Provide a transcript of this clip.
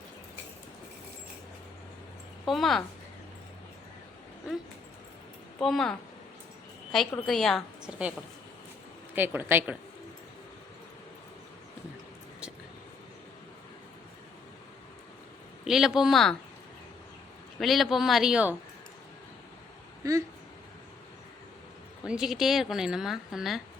போம்மா. ம், போம்மா. கை கொடுக்குறியா? சரி, கை கொடு, கை கொடு, கை கொடு. ம், சரி. வெளியில் போம்மா, வெளியில் போம்மா ரியோ. ம், கொஞ்சிக்கிட்டே இருக்கணும். என்னம்மா உன்னை.